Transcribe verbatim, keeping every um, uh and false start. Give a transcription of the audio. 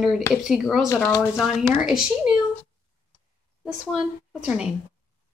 Ipsy girls that are always on here. Is she new? This one? What's her name?